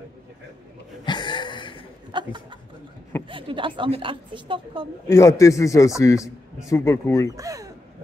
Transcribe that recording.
Du darfst auch mit 80 noch kommen. Ja, das ist ja süß. Super cool.